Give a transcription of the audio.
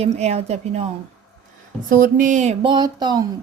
ml จ้ะพี่น้อง สูตรนี้บ่ต้อง